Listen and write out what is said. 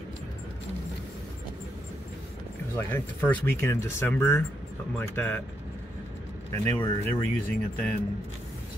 It was like, I think the first weekend in December, something like that. And they were using it then.